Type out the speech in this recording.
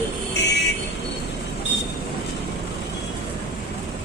(no speech)